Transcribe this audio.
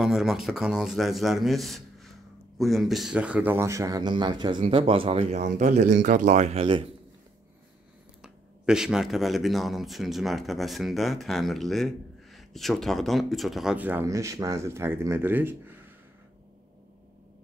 Hörmətli kanal izləyicilərimiz. Bu gün biz sizə Xırdalan şəhərinin mərkəzində, bazarın yanında Leninqrad layihəli 5 mərtəbəli binanın 3-cü mərtəbəsində təmirli 2 otaqdan 3 otağa düzəlmiş mənzil təqdim edirik.